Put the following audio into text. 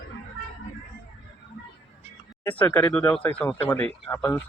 सहकारी दूध व्यावसायिक संस्थेमध्ये आपण.